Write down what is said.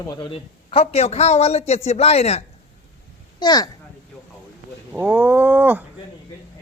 เขาเกี่ยวข้าววันละ70ไร่เนี่ย เนี่ย โอ้